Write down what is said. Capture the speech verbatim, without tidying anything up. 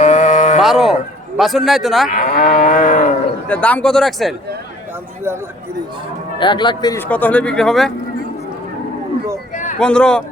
বারো। বাছুর নাই তো না? তা দাম কত রাখছেন? এক লাখ তিরিশ। কত হলে বিক্রি হবে? পনেরো।